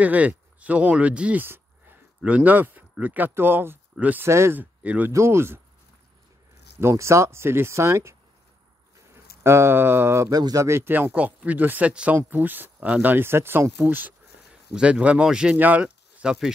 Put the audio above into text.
Seront le 10, le 9, le 14, le 16 et le 12. Donc ça, c'est les 5. Vous avez été encore plus de 700 pouces. Hein, dans les 700 pouces, vous êtes vraiment génial. Ça fait